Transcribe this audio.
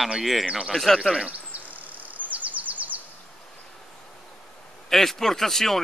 Ieri, no? Esattamente. E l'esportazione.